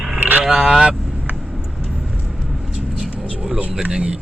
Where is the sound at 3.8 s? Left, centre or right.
Right.